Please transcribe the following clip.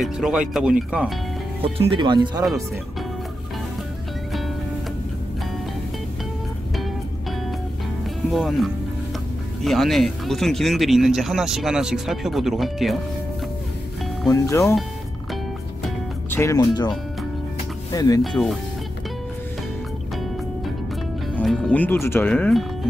들어가 있다 보니까 버튼들이 많이 사라졌어요. 한번 이 안에 무슨 기능들이 있는지 하나씩 하나씩 살펴보도록 할게요. 제일 먼저 맨 왼쪽, 이거 온도 조절.